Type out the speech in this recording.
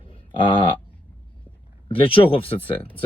А для чого все це? Це